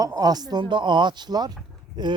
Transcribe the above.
Aslında ağaçlar.